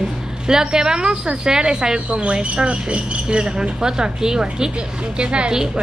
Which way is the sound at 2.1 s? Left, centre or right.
Right.